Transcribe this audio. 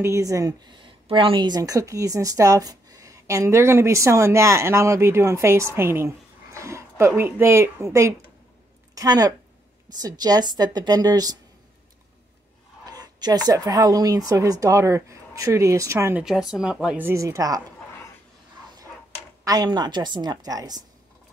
Candies and brownies and cookies and stuff. And they're going to be selling that, and I'm going to be doing face painting. But they kind of suggest that the vendors dress up for Halloween, so his daughter Trudy is trying to dress him up like ZZ Top. I am not dressing up, guys.